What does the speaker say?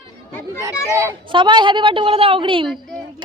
সবাই happy birthday বলে দাও অগ্রিম।